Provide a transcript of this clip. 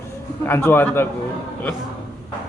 안 좋아한다고.